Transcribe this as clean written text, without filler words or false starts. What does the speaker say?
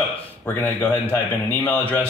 We're gonna go ahead and type in an email address.